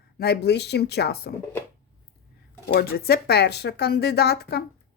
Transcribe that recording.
Найближчим часом. Отже, це перша кандидатка.